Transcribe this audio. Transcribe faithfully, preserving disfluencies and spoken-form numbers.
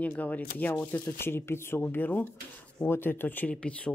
Мне говорит, я вот эту черепицу уберу, вот эту черепицу.